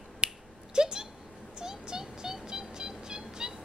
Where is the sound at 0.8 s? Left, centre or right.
Centre.